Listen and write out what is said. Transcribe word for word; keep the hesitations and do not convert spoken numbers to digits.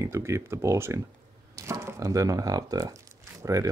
To keep the balls in. And then I have the radial.